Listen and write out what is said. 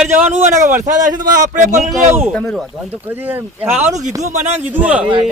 જવાનું હોય ને કે વરસાદ આવશે તો આપણે પલળી આવું. તમે રોધવાનું તો કરી એમ. ખાવાનું કીધું, બનાવવાનું કીધું.